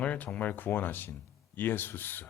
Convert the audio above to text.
정말 구원하신 예수스.